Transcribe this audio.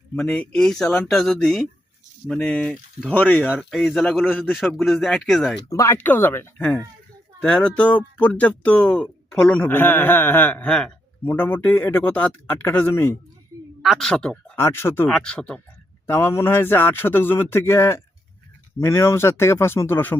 মানে এই চালানটা যদি মানে ধরে আর এই জেলাগুলো যদি সবগুলো যদি আটকে যায় বা আটকেও যাবে, হ্যাঁ, তাহলে তো পর্যাপ্ত ফলন হবে। হ্যাঁ হ্যাঁ হ্যাঁ হ্যাঁ। মোটামুটি এটা কত, 8 কাঠা জমি? 8 শতক। 8 শতক। 8 শতক। তা আমার মনে হয় যে 8 শতক জমির থেকে মিনিমাম 4 থেকে 5 মণ তোলা সম্ভব।